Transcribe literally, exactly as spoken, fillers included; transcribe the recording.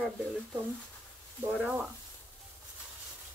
Cabelo, então bora lá.